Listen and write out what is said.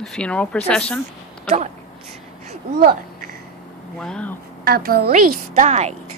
The funeral procession? Start. Look. Wow. A police died.